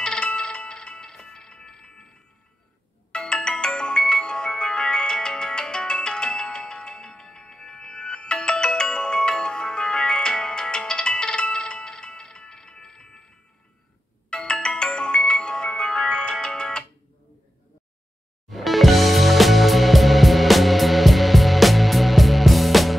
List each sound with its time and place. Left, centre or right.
0.0 s music: left
3.1 s music: left
7.7 s ringtone: left
12.4 s music: left
14.3 s music: left
18.5 s music: centre